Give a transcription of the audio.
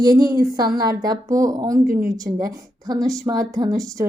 Yeni insanlar da bu 10 gün içinde tanışma, tanıştırma.